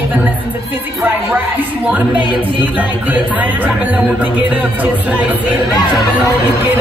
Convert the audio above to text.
Lessons in physics, right. You want a bad G like this? Drop it low and pick it up just like this. Drop it low and pick it.